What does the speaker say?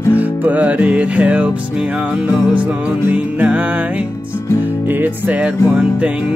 But it helps me on those lonely nights. It's that one thing.